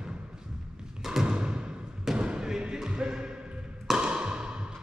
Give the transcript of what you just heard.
280.